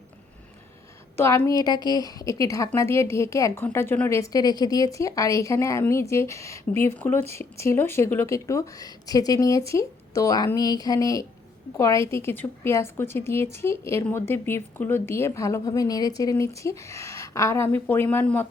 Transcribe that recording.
তো আমি এটাকে একটি ঢাকনা দিয়ে ঢেকে 1 ঘন্টার জন্য রেস্টে রেখে দিয়েছি। আর এখানে আমি যে বিফগুলো ছিল সেগুলোকে একটু ছেঁচে নিয়েছি। তো আমি এখানে কড়াইতে কিছু পেঁয়াজ কুচি দিয়েছি, এর মধ্যে বিফগুলো দিয়ে ভালোভাবে নেড়ে চেড়ে নিচ্ছি। আর আমি পরিমাণ মতো